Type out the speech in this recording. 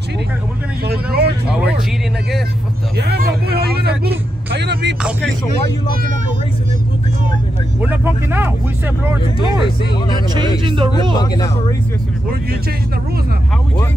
Cheating. We're gonna use whatever. Oh, we're cheating, I guess. What the? Yeah, but boy, how you gonna do? How you gonna be? Okay, so why are you locking up a race and then punking out of it? Like, we're not punking out. We said blower to blower. You're changing the rules. You're changing the rules now. How we changing?